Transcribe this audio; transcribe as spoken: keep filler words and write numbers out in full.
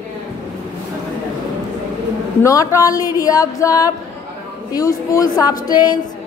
Not only reabsorb useful substance.